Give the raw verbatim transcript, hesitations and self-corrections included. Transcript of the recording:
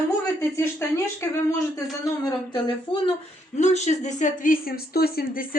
Замовити ці штанішки ви можете за номером телефону нуль шістдесят вісім сто сімдесят.